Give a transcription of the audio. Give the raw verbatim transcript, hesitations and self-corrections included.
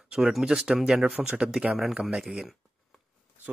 So let me just temp the Android phone, set up the camera and come back again. So